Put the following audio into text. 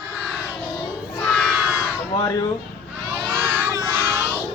How are you?